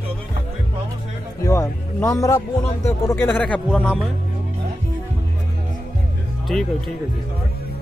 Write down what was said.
यो है नाम मेरा, वो नाम तो कोरो के लिख रखा है पूरा नाम है। ठीक है, ठीक है जी।